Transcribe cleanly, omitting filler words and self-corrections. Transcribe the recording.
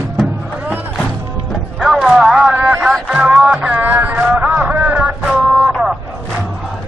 يلا عليك التواكل يا غافر التوبة.